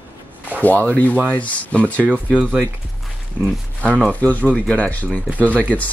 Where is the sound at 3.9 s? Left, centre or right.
Centre.